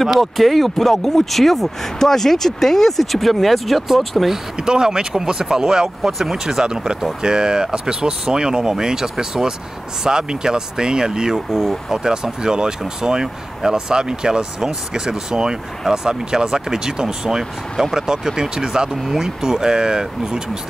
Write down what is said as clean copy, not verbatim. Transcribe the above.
Bloqueio por algum motivo. Então a gente tem esse tipo de amnésia o dia todo também. Então realmente, como você falou, é algo que pode ser muito utilizado no pré-toque. As pessoas sonham normalmente, as pessoas sabem que elas têm ali a alteração fisiológica no sonho, elas sabem que elas vão se esquecer do sonho, elas sabem que elas acreditam no sonho. É um pré-toque que eu tenho utilizado muito nos últimos